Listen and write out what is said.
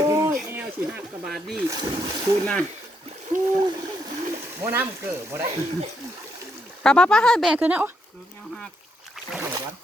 ย แอวสิหักกะบาดนี่ พูดนะ โมน้ำเกิดบ่ได้ ปะปะปะ เฮ้ย แบกขึ้นนะ โอ้ย เกิบแอวหัก